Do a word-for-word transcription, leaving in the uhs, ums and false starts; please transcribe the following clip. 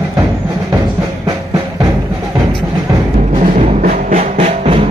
(no speech)